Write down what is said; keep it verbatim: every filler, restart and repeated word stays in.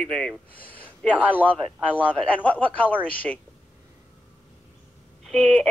Name. Yeah, I love it. I love it. And what, what color is she? She